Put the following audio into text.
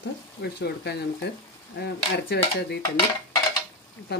ഒഴിച്ചു കൊടുക്കാം നമുക്ക് അരച്ച് വെച്ച ഇതിൽ തന്നെ. അപ്പം.